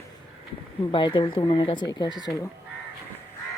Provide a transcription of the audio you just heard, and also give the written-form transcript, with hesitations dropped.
বাড়িতে বলতে উনুনের কাছে রেখে আসি, চলো।